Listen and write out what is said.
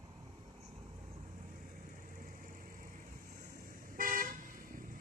(no speech)